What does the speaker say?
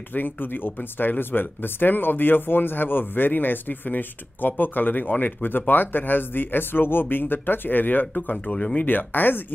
Catering to the open style as well. The stem of the earphones have a very nicely finished copper coloring on it, with a part that has the S logo being the touch area to control your media. As